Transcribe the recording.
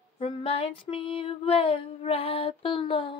Reminds me of where I belong.